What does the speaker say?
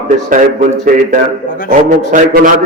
সাহেব বলছে এটা, অমুক সাইকুল হাদিস।